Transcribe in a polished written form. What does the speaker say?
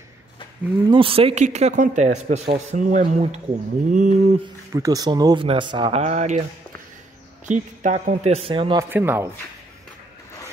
Não sei o que que acontece, pessoal, se não é muito comum, porque eu sou novo nessa área. O que que tá acontecendo afinal?